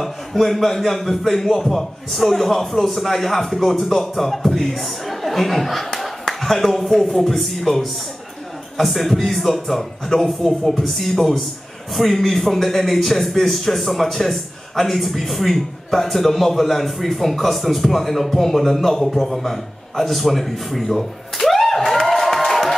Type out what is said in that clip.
When man young, the flame whopper. Slow your heart flow, so now you have to go to doctor. Please. I don't fall for placebos. I said, please, doctor, I don't fall for placebos. Free me from the NHS, bare stress on my chest. I need to be free. Back to the motherland, free from customs, planting a bomb on another brother, man. I just want to be free, yo.